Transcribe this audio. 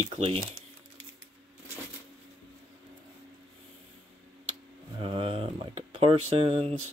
Kuechly. Micah Parsons.